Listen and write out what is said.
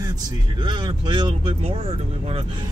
Let's see here. Do I want to play a little bit more, or do we want to?